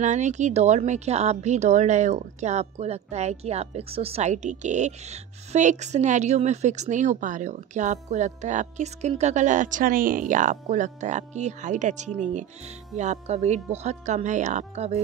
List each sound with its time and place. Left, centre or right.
0.0 s speech: right